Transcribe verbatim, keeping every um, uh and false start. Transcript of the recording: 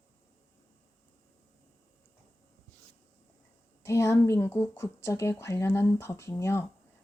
대한민국 국적에 관련한 법이며.